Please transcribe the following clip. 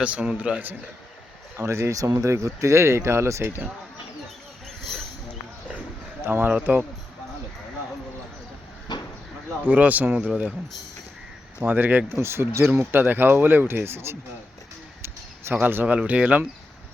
সমুদ্র আছে, আমরা যেই সমুদ্রে ঘুরতে যাই এইটা হলো সেইটা। আমার অত পুরো সমুদ্র দেখো, তোমাদেরকে একদম সূর্যের মুখটা দেখাবো বলে উঠে এসেছি। সকাল সকাল উঠে গেলাম।